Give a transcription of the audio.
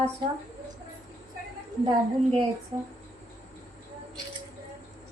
असं दाबून घ्यायचं.